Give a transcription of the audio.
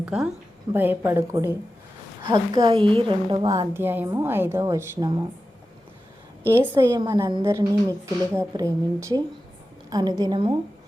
భయపడకుడి. హగ్గాయి 2వ అధ్యాయము 5వ వచనము. యేసయ్య మనందరినీ మిక్కిలిగా ప్రేమించి అనుదినము.